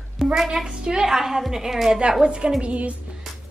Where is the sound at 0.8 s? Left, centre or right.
Centre.